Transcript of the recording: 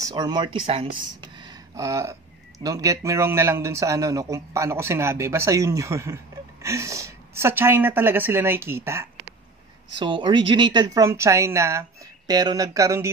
Or Mortisans. Don't get me wrong na lang dun sa ano, no, kung paano ko sinabi. Basta yun yun. Sa China talaga sila nakikita. So, originated from China, pero nagkaroon dito